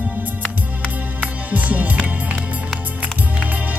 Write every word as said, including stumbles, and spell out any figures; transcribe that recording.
谢谢。